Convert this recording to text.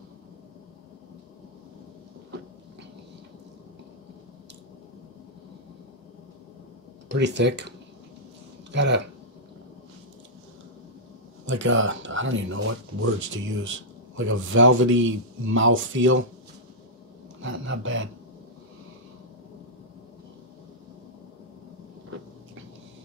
Pretty thick. Got a, like a, I don't even know what words to use. Like a velvety mouthfeel. Not bad.